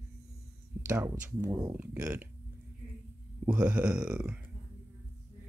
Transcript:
That was really good. Whoa.